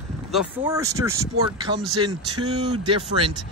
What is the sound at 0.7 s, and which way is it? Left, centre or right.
A man's voice, centre.